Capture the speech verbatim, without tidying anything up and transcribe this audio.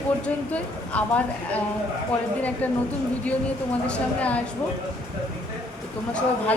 পর্যন্তই। আবার পরের দিন একটা নতুন ভিডিও নিয়ে তোমাদের সামনে আসবো। তো তোমরা সবাই ভালো।